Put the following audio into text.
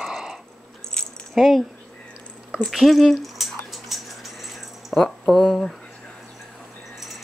Hey, go get it. Uh-oh.